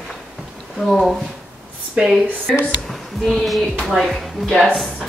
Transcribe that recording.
Little space. Here's the like guest.